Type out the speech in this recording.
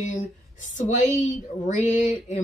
In suede red and